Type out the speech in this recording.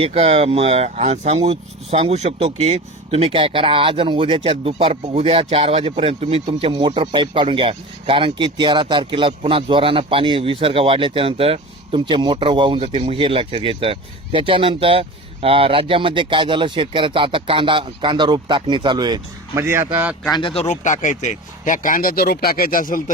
एक सांगू सांगू शकतो की तुम्ही काय करा, आज आणि उद्याच्या दुपार, उद्या 4 वाजेपर्यंत तुम्ही तुमचे मोटर पाईप काढून घ्या, कारण की 13 तारखेला पुन्हा जोरानं पाणी विसर्ग वाढल्याच्यानंतर तुमचे मोटर वाहून जातील. मग हे लक्षात घ्यायचं. त्याच्यानंतर राज्यामध्ये काय झालं, शेतकऱ्याचं आता कांदा रोप टाकणे चालू आहे. म्हणजे आता कांद्याचं रोप टाकायचं आहे. ह्या कांद्याचं रोप टाकायचं असेल तर.